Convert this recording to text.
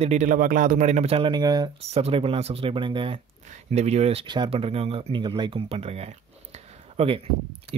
டீட்டெயிலாக பார்க்கலாம். அதுக்கு முன்னாடி நம்ம சேனலை நீங்கள் சப்ஸ்கிரைப் பண்ணலாம், சப்ஸ்கிரைப் பண்ணுங்கள். இந்த வீடியோ ஷேர் பண்ணுறீங்க, நீங்கள் லைக்கும் பண்ணுறீங்க. ஓகே.